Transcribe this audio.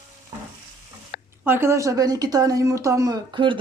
Arkadaşlar ben 2 tane yumurtamı kırdım.